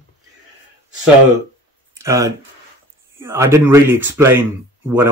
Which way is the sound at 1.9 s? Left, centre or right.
Centre.